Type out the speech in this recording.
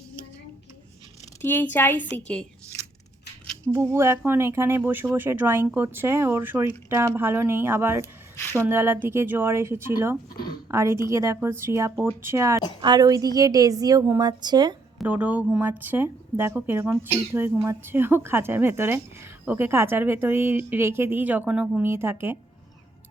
THICK। বুবু এখন এখানে বসে বসে ড্রয়িং করছে। ওর শরীরটা ভালো নেই, আবার সন্ধ্যাবেলার দিকে জ্বর এসেছিল। আর এদিকে দেখো শ্রিয়া পড়ছে, আর ওইদিকে ডেজিও ঘুমাচ্ছে, ডোডোও ঘুমাচ্ছে। দেখো কিরকম চিত হয়ে ঘুমাচ্ছে ও খাঁচার ভেতরে। ওকে খাঁচার ভেতরেই রেখে দিই যখন ও ঘুমিয়ে থাকে।